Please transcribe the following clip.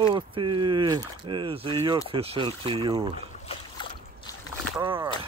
יופי, איזה יופי של טיול.